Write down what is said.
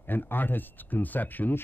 An artist's conception.